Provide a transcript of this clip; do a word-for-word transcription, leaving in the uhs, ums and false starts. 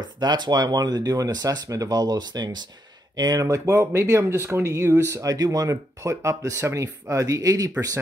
That's why I wanted to do an assessment of all those things. And I'm like, well, maybe I'm just going to use, I do want to put up the seventy, uh, the eighty percent.